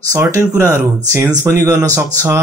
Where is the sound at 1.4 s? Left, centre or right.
Right.